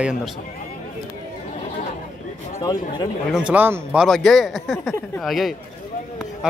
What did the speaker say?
अंदर से। वालेकुम सलाम। बाहर भाग गए आ गए।